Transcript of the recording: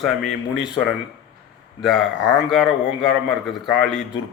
சாமி, முனீஸ்வரன், இந்த ஆங்கார ஓங்காரமாக இருக்குது, காளி,